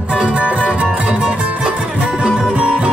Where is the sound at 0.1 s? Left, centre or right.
Right.